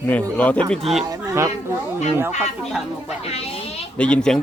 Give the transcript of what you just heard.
นี่รอเทสพิธีครับ เดี๋ยวเขาจะทำออกไป ได้ยินเสียง